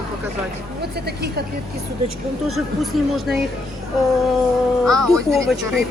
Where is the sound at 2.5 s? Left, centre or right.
Centre.